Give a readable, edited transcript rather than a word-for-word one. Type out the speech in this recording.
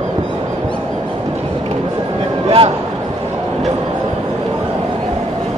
Yeah.